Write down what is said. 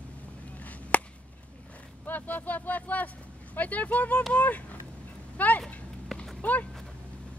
Left, left, left, left, left. Right there, 4, 4, 4. Cut. 4.